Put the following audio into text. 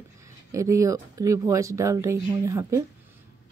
रिवॉइस डाल रही हूँ यहाँ पे।